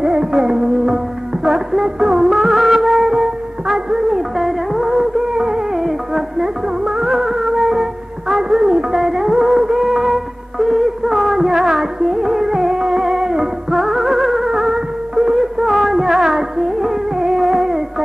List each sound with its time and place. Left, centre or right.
0.0 s music: centre